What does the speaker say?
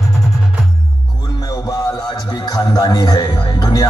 खून में उबाल आज भी खानदानी है, दुनिया।